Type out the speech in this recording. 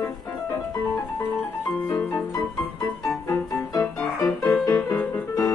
(no speech)